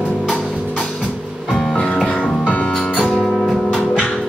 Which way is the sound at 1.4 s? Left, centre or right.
Centre.